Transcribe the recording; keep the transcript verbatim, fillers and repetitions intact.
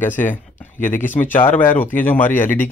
कैसे है। ये देखिए, इसमें चार वायर होती है जो हमारी L E D.